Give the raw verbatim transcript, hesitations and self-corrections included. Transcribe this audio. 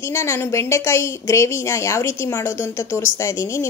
ದಿನ ನಾನು ಬೆಂಡೆಕಾಯಿ ಗ್ರೇವಿನ ಯಾವ ರೀತಿ ಮಾಡೋದು ಅಂತ ತೋರಿಸ್ತಾ ಇದ್ದೀನಿ.